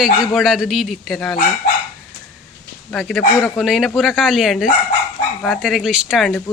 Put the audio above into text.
ಬೋಡಾದ ದೀದಿತ್ತೆ ನಾಲ್. ಬಾಕಿದ ಪೂರ ಕೊನೊಯಿನ ಪೂರ ಖಾಲಿ ಆಂಡ್. ಮಾತೆರೆಗ್ಲ ಇಷ್ಟ ಆಂಡ್.